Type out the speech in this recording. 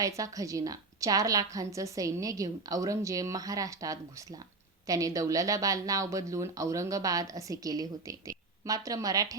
खजिना. 4 लाखांचं सैन्य घेऊन औरंगजेब महाराष्ट्रात घुसला. त्याने दौलताबाद नाव बदलून औरंगाबाद असे केले होते. मात्र मराठ्यांनी.